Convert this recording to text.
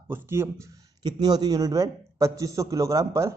उसकी कितनी होती है unit weight? 2500 kilogram पर।